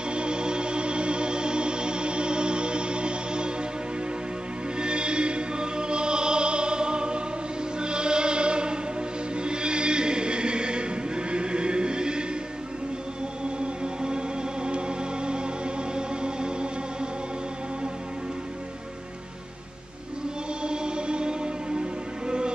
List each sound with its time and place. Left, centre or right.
0.1 s music: right
4.7 s music: right
9.4 s choir: right
13.6 s music: right
20.6 s music: right